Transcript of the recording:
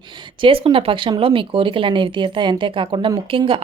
చేసుకున్న పక్షంలో మీ కోరికలు అనేవి తీరుతాయి. అంతేకాకుండా ముఖ్యంగా.